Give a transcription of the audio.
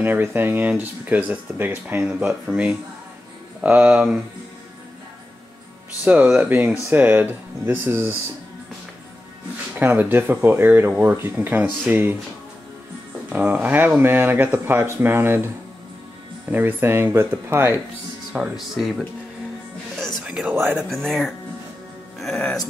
And everything in, just because that's the biggest pain in the butt for me. So that being said, this is kind of a difficult area to work. You can kind of see I have them in, I got the pipes mounted and everything, but the pipes, it's hard to see, but if I get a light up in there, it's